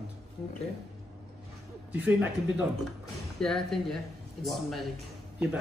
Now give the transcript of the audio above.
Okay. Do you think that can be done? Yeah, I think, yeah. It's What? Magic. Yeah, but